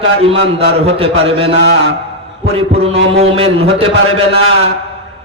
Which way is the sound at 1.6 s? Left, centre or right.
Right.